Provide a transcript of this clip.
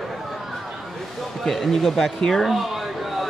Okay, and you go back here.